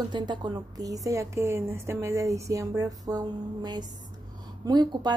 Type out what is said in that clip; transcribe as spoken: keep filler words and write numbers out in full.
Contenta con lo que hice, ya que en este mes de diciembre fue un mes muy ocupado.